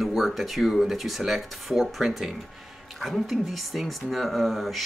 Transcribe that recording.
The work that you select for printing. I don't think these things